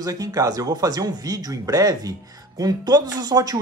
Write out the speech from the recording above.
Aqui em casa. Eu vou fazer um vídeo em breve com todos os Hot